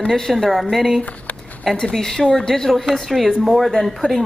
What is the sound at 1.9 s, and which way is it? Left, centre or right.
Speech, centre.